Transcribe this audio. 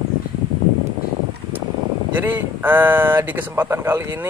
Jadi di kesempatan kali ini